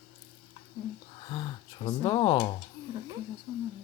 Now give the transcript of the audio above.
잘한다. 이렇게 해서 손으로.